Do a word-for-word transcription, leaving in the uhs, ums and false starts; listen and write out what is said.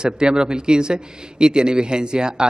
Septiembre de dos mil quince y tiene vigencia.